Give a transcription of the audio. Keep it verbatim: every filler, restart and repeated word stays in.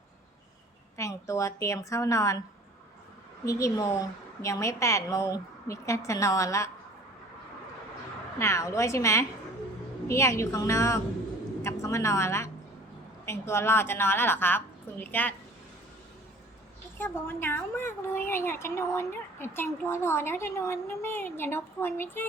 แต่งตัวเตรียมเข้านอน นี่กี่โมง ยังไม่แปดโมงวิกัสจะนอนละ หนาวด้วยใช่ไหมพี่อยากอยู่ข้างนอก กลับเข้ามานอนละ แต่งตัวรอจะนอนแล้วเหรอครับ คุณวิกัส พี่ก็บอกว่าหนาวมากเลยอะอยากจะนอนนะแต่แต่งตัวหล่อแล้วจะนอนนะแม่อย่ารบกวนวิก้า